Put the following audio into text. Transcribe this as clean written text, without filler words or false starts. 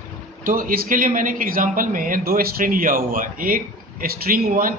तो इसके लिए मैंने एक एग्जांपल में दो स्ट्रिंग लिया हुआ है, एक स्ट्रिंग 1।